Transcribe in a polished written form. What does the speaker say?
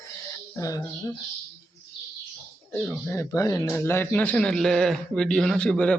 હા. એવું હે ભાઈ, ને લાઇટ નથી ને એટલે વીડિયો નથી બરાબર.